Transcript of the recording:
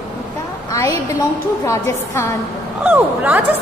I belong to Rajasthan. Oh, Rajasthan.